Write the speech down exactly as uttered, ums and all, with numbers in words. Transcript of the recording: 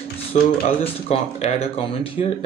So I'll just add a comment here.